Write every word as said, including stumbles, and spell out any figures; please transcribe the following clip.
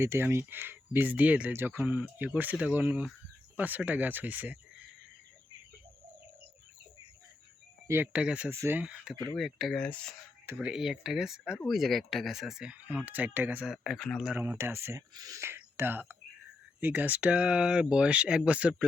বাড়িতে আমি বীজ দিয়ে যখন ইয়ে করছি তখন পাঁচ ছটা গাছ হয়েছে। এই একটা গাছ আছে, তারপরে ওই একটা গাছ, তারপরে এই একটা গাছ, আর ওই জায়গায় একটা গাছ আছে। মোট চারটা গাছ এখন আল্লাহর রহমতে আছে। তা এই গাছটার বয়স এক বছর।